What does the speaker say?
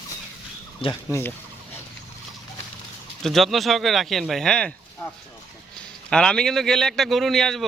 যা নিয়ে যা, একটু যত্ন সহকারে রাখিয়েন ভাই। হ্যাঁ, আর আমি কিন্তু গেলে একটা গরু নিয়ে আসবো।